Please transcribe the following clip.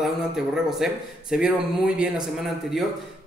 Down ante Borrego C. Se vieron muy bien la semana anterior.